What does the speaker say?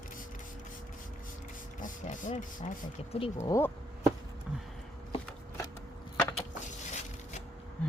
가스약을 살짝 이렇게 뿌리고.